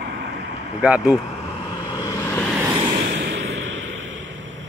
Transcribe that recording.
O Gadu.